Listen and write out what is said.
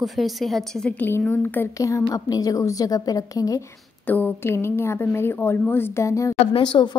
को फिर से अच्छे से क्लीन उन करके हम अपनी जगह उस जगह पे रखेंगे। तो क्लीनिंग यहाँ पे मेरी ऑलमोस्ट डन है। अब मैं सोफ़ा।